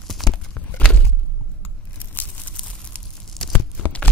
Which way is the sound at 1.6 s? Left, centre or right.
Left.